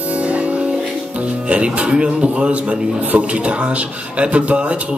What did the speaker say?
Elle est plus amoureuse, Manu, faut que tu t'arraches. Elle peut pas être.